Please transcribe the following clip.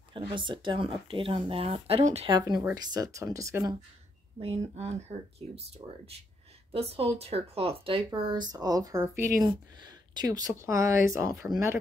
Kind of a sit down update on that. I don't have anywhere to sit, so I'm just gonna lean on her cube storage. This holds her cloth diapers, all of her feeding tube supplies, all of her